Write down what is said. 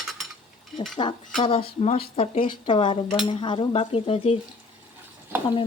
તો શાક સરસ મસ્ત ટેસ્ટવાળું બને સારું. બાકી તો જે તમે.